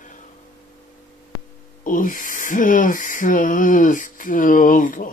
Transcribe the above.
Och